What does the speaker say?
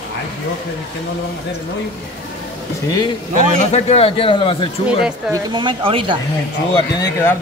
Ay, Dios, que no le van a hacer el hoyo. Sí, pero yo no sé qué se le va a hacer Sugar. ¿Y qué momento? Ahorita. Ay, Sugar tiene que dar.